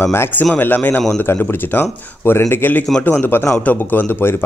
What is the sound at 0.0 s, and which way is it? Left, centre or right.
Speech, left.